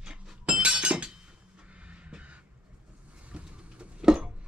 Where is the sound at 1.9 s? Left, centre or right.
Right.